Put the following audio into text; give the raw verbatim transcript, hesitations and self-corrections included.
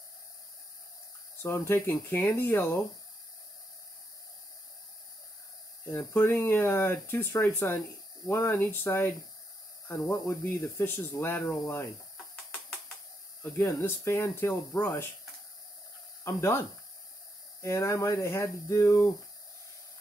So I'm taking candy yellow and I'm putting uh, two stripes on, one on each side on what would be the fish's lateral line. Again, this fan-tail brush, I'm done. And I might have had to do